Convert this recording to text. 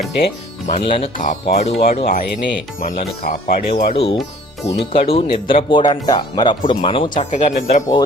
అంటే మనలను కాపాడువాడు ఆయనే. మనలను కాపాడేవాడు కునుకడు, నిద్రపోడంట. మరి అప్పుడు మనము చక్కగా నిద్రపో.